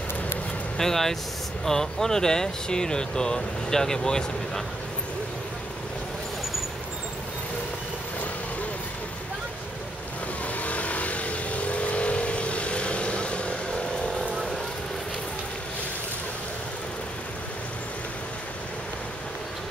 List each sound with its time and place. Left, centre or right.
0.7 s speech: centre
10.4 s vehicle: left